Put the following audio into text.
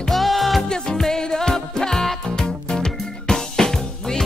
Oh, just made a pact. We